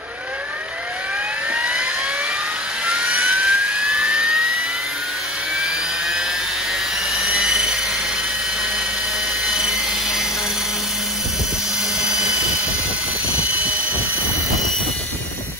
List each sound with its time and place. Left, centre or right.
1.5 s vehicle: centre
2.9 s jet engine: centre